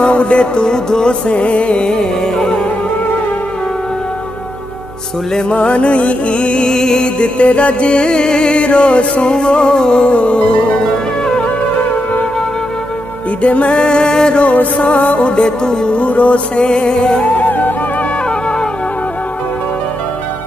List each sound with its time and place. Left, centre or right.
0.0 s music: left
1.2 s music: left; by 2.6 s centre
5.5 s music: left
13.4 s music: left
14.4 s music: left; by 16.0 s centre
16.0 s music: left
17.4 s music: left